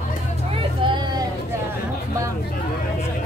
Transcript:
Mukbang.